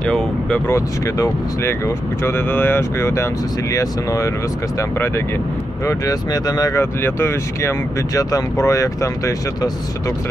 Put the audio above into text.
Jau beprotiškai daug slėgio užpūčiau, tai tada aišku jau ten susiliesino ir viskas ten pradegė. Žodžiu, esmė tame, kad lietuviškiem biudžetam, projektam tai šitoks.